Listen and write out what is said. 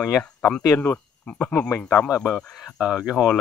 Nha, tắm tiên luôn. Một mình tắm ở bờ, ở cái hồ.